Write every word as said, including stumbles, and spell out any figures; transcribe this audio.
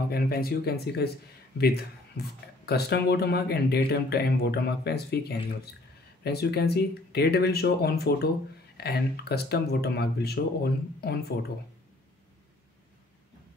And friends, you can see guys, with custom watermark and date and time watermark, friends, we can use. Friends, you can see date will show on photo and custom watermark will show on, on photo.